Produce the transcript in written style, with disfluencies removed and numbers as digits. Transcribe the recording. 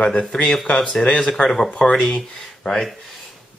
By the Three of Cups, it is a card of a party, right?